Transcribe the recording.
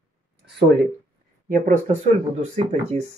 соли. Я просто соль буду сыпать из